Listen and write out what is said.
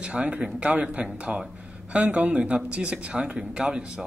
產權交易平台——香港聯合知識產權交易所。